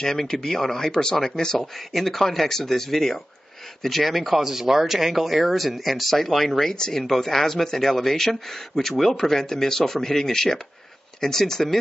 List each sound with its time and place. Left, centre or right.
0.0 s a man's voice: centre
1.9 s a man's voice: centre
6.7 s a man's voice: centre
7.0 s a man's voice: centre